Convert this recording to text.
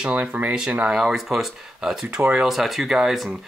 Information. I always post tutorials, how-to guides, and